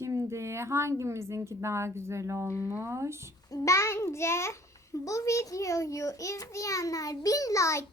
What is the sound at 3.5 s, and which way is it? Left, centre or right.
A child's voice, left.